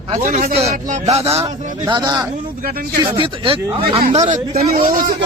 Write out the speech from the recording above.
असं नसतं. दादा, दादा, शिस्तीत एक आमदार आहेत, त्यांनी व्यवस्थित.